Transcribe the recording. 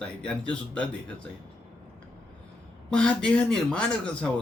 आहेत, यांचे सुद्धा देहच आहेत. मग हा देह निर्माण कसा होतो?